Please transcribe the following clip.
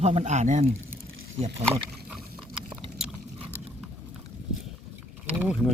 เพราะมันอ่าแน่น เสียบเขารถ โอ้ย